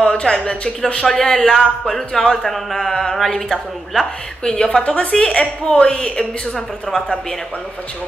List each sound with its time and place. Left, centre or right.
0.0 s a sound: centre
0.5 s a woman's voice: centre
1.0 s a woman's voice: centre
6.9 s speech: centre